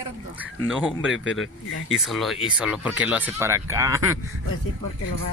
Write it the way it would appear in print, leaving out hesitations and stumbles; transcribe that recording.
No, hombre, pero... Y solo porque lo hace para acá. Pues sí, porque lo va.